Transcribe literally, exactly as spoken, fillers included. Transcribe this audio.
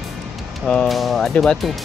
Uh, ada batu.